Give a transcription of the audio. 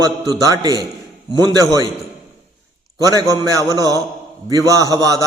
30 ದಾಟಿ ಮುಂದೆ ಹೋಯಿತು. ಕೊನೆಗೊಮ್ಮೆ ಅವನು ವಿವಾಹವಾದ.